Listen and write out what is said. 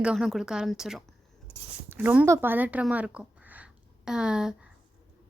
கவனம் கொடுக்க ஆரம்பிச்சிடுறோம். ரொம்ப பதற்றமாக இருக்கும்.